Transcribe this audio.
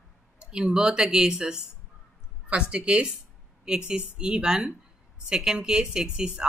In both the cases, first case x is even, second case x is